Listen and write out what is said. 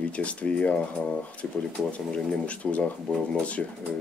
Vítězství a chci poděkovat samozřejmě mužstvu za bojovnost, že